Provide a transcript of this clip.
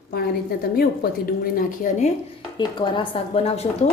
પણ આ રીતના તમે ઉપરથી ડુંગળી નાખી અને એકવાર આ શાક બનાવશો તો.